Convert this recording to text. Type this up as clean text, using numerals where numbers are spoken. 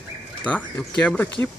Tá? Eu quebro aqui.